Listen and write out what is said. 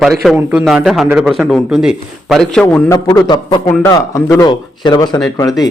పరీక్ష ఉంటుందా అంటే 100% ఉంటుంది. పరీక్ష ఉన్నప్పుడు తప్పకుండా అందులో సిలబస్ అనేటువంటిది.